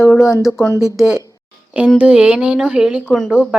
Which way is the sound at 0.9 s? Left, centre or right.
Centre.